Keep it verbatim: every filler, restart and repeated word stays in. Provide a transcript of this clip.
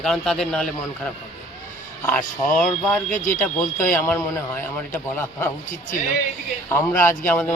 কারণ তাদের নাহলে মন খারাপ হবে। আর সর্বার্গে যেটা বলতে হয়, আমার মনে হয় আমার এটা বলা উচিত ছিল, আমরা আজকে আমাদের।